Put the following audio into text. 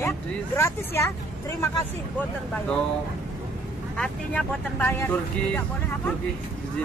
Ya, gratis ya. Terima kasih, boten bayar. Artinya boten bayar Turki tidak boleh apa? Turki.